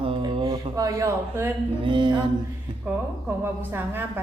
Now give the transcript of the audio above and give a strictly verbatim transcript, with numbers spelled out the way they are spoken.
เว้าหยอกเพิ่น แม่น ของของว่าผู้สาวงามปาน